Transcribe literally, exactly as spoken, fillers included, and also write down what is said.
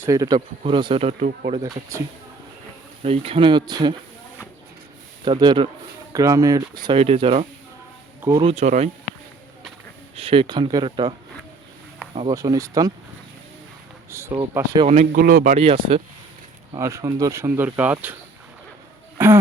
সাইডে একটা পুকুর আছে, এটা একটু পরে দেখাচ্ছি। এইখানে হচ্ছে তাদের গ্রামের সাইডে যারা গরু চড়ায় সেখানকার একটা আবাসন স্থান। সো পাশে অনেকগুলো বাড়ি আছে আর সুন্দর সুন্দর গাছ।